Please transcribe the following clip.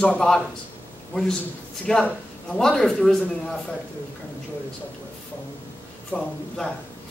Our bodies. We'll use them together. And I wonder if there isn't an affective kind of joyous uplift from that.